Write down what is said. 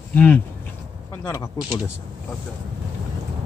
판도 하나 갖고 올 걸 그랬어. 맞죠.